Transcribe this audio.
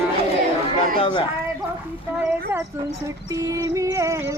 शाळेभोवती तळे साचून सुट्टी मिळेल.